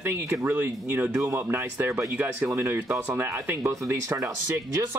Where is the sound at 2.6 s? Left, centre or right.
Right.